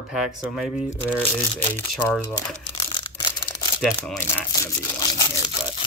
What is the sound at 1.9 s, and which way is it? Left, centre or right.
Speech, centre.